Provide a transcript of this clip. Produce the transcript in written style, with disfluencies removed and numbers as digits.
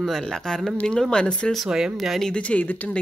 കാരണം നിങ്ങൾ മനസ്സിൽ സ്വയം ഞാൻ ഇത് ചെയ്തിട്ടുണ്ടെങ്കിൽ.